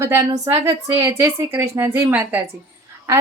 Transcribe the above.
બધાનું સ્વાગત છે. જય શ્રી કૃષ્ણ, જય માતાજી.